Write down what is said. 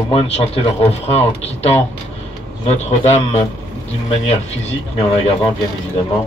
Moines chantaient le refrain en quittant Notre-Dame d'une manière physique, mais en la gardant bien évidemment.